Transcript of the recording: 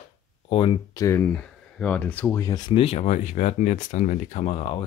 Und den, ja, den suche ich jetzt nicht, aber ich werde ihn jetzt dann, wenn die Kamera aus